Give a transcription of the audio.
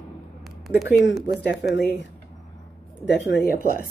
The cream was definitely, definitely a plus.